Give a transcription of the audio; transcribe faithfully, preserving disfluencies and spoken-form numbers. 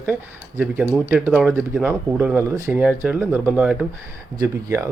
ജപിക്കുക. നൂറ്റെട്ട് തവണ ജപിക്കുന്നതാണ് കൂടുതൽ നല്ലത്. ശനിയാഴ്ചകളിൽ നിർബന്ധമായിട്ടും ജപിക്കുക.